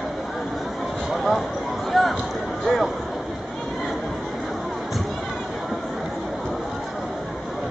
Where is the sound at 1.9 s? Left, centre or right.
Centre.